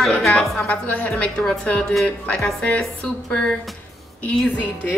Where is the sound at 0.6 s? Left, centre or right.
Centre.